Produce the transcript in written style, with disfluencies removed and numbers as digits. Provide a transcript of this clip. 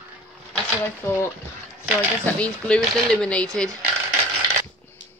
That's what I thought. So I guess that means blue is eliminated.